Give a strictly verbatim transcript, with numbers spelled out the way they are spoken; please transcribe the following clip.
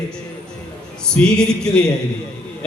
സ്വീകരിക്കുകയായിരുന്നു.